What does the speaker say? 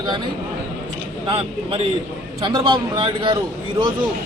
కానీ మరి చంద్రబాబు నాయుడు గారు ఈరోజు.